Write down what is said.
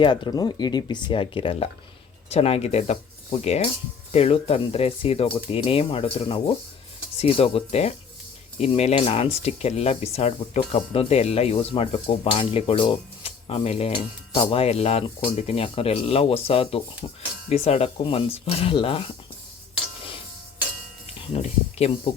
ಆದ್ರೂ ಇಡೀ ಬಿಸಿ ಆಗಿರಲ್ಲ. ಚೆನ್ನಾಗಿದೆ ದಪ್ಪಗೆ. ತೆಳು ತಂದರೆ ಸೀದೋಗುತ್ತೆ, ಏನೇ ಮಾಡಿದ್ರು ನಾವು ಸೀದೋಗುತ್ತೆ. ಇನ್ಮೇಲೆ ನಾನ್ ಸ್ಟಿಕ್ ಎಲ್ಲ ಬಿಸಾಡ್ಬಿಟ್ಟು ಕಬ್ಬಣದ್ದೇ ಎಲ್ಲ ಯೂಸ್ ಮಾಡಬೇಕು. ಬಾಣಲಿಗಳು, ಆಮೇಲೆ ತವಾ ಎಲ್ಲ ಅಂದ್ಕೊಂಡಿದ್ದೀನಿ. ಯಾಕಂದರೆ ಎಲ್ಲ ಹೊಸದು, ಬಿಸಾಡೋಕ್ಕೂ ಮನ್ಸು ಬರಲ್ಲ. ನೋಡಿ, ಕೆಂಪು.